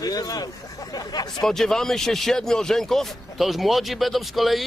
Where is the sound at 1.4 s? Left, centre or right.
Centre.